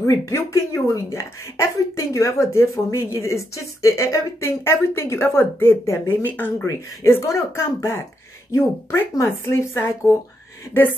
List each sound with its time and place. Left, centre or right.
0.0 s a woman's voice: left
6.6 s a woman's voice: left